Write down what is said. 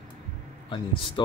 Uninstall.